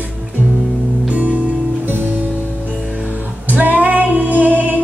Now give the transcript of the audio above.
Playing.